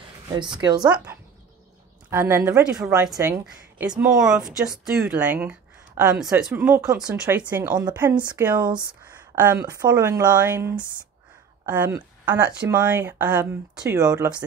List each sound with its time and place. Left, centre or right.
0.4 s a woman's voice: centre
0.8 s a woman's voice: centre